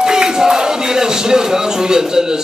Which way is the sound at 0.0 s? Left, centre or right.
Right.